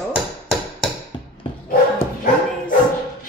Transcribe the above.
Of mayonnaise.